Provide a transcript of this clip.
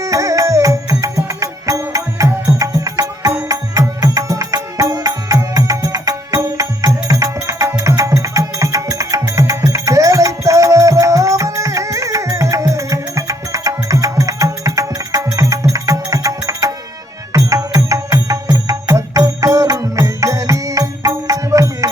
வேலை தவறாமலே பக்தர் மெய்யனே சிவமே.